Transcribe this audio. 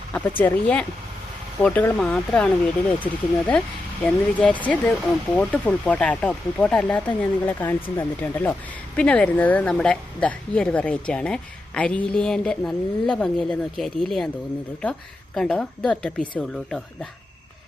അപ്പോൾ ചെറിയ പോട്ടുകൾ മാത്രമാണ് വീട്ടിൽ വെച്ചിരിക്കുന്നത് എന്ന് വിചാരിച്ച് ഇത് പോട്ട് ഫുൾ പോട്ടാട്ടോ. ഫുൾ പോട്ടല്ലാത്ത ഞാൻ നിങ്ങളെ കാണിച്ചു തന്നിട്ടുണ്ടല്ലോ. പിന്നെ വരുന്നത് നമ്മുടെ ഇതാ ഈ ഒരു വെറൈറ്റിയാണ്. അരീലിയന്റെ നല്ല ഭംഗിയല്ലേ നോക്കി, അരീലിയാന്ന് തോന്നുന്നത് കേട്ടോ. കണ്ടോ, ഇത് ഒറ്റ പീസേ ഉള്ളൂ കേട്ടോ. ഇതാ.